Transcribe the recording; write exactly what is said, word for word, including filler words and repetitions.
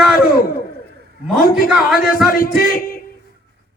గారు మౌఖిక ఆదేశాలు ఇచ్చి.